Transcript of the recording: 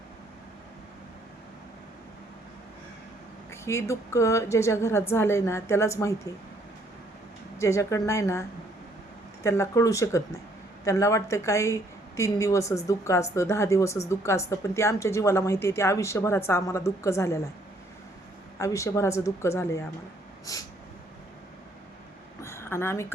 ही दुःख ज्याच्या घरात झालं आहे ना त्यालाच माहिती आहे. ज्याच्याकडं नाही ना त्यांना कळू शकत नाही. त्यांना वाटतं काही 3 दिवसच दुःख असतं, 10 दिवसच दुःख असतं, पण ते आमच्या जीवाला माहिती आहे, ते आयुष्यभराचं आम्हाला दुःख झालेलं आहे. आयुष्यभराचं दुःख झालं आहे आम्हाला. आणि आम्ही.